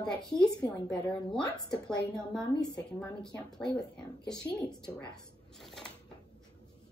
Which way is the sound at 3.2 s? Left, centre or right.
Centre.